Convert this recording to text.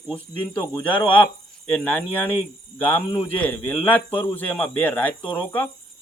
કુછ દિન તો ગુજારો આપ. એ નાનિયાણી ગામનું જે વેલનાથ પરું છે એમાં 2 રાત તો રોકાવ.